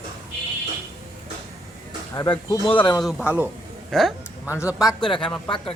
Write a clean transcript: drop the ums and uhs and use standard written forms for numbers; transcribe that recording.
আর ভাই খুব মজা লাগে, খুব ভালো। হ্যাঁ, মানুষ তো পাক করে খায়, আমার পাক করে।